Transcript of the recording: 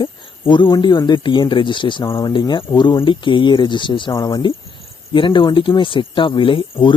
ஒரு வண்டி வந்து டிஎன் ரெஜிஸ்ட்ரேஷன் ஆன வண்டிங்க, ஒரு வண்டி கேஏ ரெஜிஸ்ட்ரேஷன் ஆன வண்டி. இரண்டு வண்டிக்குமே செட்டாக விலை 1.